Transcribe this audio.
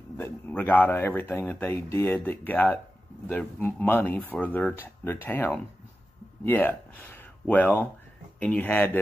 The regatta, everything that they did that got their money for their town. Yeah. Well, and you had